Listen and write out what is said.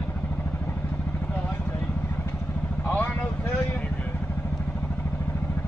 All I can tell you. All I know to tell you.